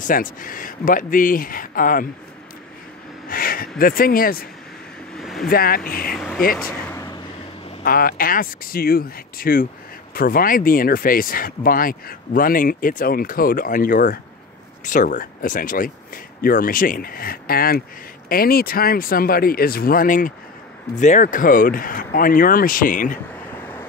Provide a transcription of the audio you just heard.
Sense. But the thing is that it asks you to provide the interface by running its own code on your server, essentially, your machine. And anytime somebody is running their code on your machine,